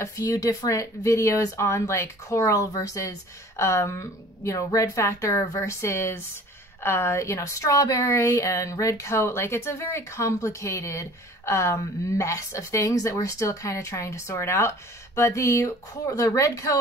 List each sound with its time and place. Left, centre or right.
0.0 s speech: left
7.3 s a woman's voice: left